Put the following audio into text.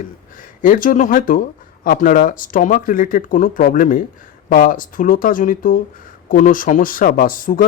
এর জন্য হয়তো আপনারা স্টমাক রিলেটেড কোনো প্রবলেমে বা স্থূলতাজনিত কোনো সমস্যা বা সুগার।